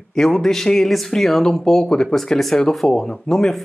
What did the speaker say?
Eu deixei ele esfriando um pouco depois que ele saiu do forno. No meu